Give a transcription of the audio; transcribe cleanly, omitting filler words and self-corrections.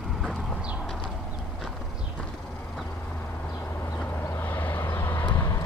(no speech)